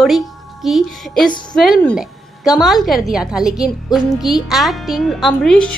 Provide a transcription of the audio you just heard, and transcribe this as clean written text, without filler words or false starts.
जोड़ी की इस फिल्म ने कमाल कर दिया था, लेकिन उनकी एक्टिंग अमरीश